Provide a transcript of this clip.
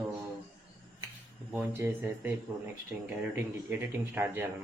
భోంచేసి అయితే ఇప్పుడు నెక్స్ట్ ఇంకా ఎడిటింగ్ స్టార్ట్ చేయాలన్నమాట.